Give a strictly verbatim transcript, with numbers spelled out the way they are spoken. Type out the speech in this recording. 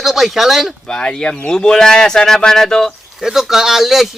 તો પૈસા લઈને. બારિયા હું બોલાયા સનાબાના તો. એ તો ક- આલે.